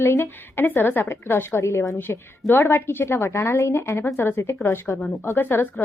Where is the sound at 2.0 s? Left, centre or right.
Left.